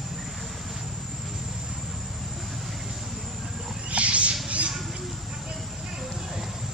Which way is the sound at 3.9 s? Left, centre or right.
Right.